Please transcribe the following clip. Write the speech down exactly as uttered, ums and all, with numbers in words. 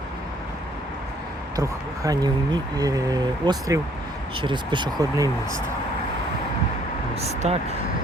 Труханів мі- е, острів через пішохідний міст. Ось так.